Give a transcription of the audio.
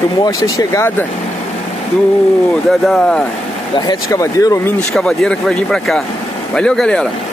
Eu mostro a chegada da retroescavadeira ou mini escavadeira que vai vir pra cá. Valeu, galera!